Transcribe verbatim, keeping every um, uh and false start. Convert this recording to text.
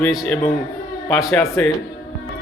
এবং পাশে আছে।